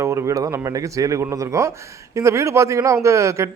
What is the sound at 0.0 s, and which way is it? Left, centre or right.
Speech, right.